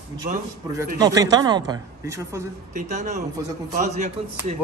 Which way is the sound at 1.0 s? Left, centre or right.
Centre.